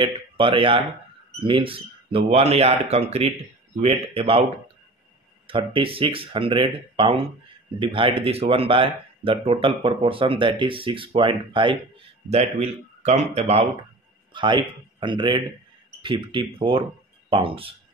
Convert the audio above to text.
Per yard means the 1 yard concrete weight about 3600 pound. Divide this one by the total proportion, that is 6.5, that will come about 554 pounds.